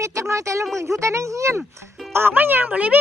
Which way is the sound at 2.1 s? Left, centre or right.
Right.